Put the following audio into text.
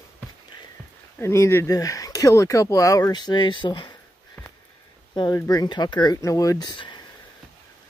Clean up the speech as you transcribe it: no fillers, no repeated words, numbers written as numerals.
I needed to kill a couple hours today, so thought I'd bring Tucker out in the woods.